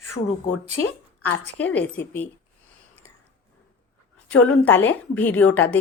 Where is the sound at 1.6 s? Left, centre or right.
Centre.